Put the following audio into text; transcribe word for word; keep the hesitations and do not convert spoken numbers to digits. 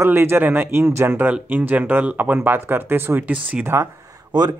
Laser है ना, in general in general अपन बात करते हैं, so it is सीधा और।